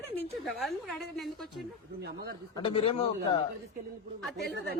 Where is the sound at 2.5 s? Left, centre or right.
Centre.